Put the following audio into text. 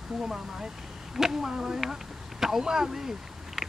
พุ่งมาไหมพุ่งมาเลยฮะเก๋ามากเลย